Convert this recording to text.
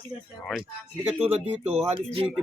Okay. Hindi katulad dito, halos dito.